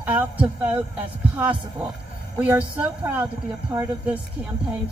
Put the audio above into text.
Out to vote as possible. We are so proud to be a part of this campaign.